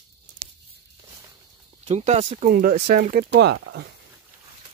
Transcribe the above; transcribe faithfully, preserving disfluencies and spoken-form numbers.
Chúng ta sẽ cùng đợi xem kết quả.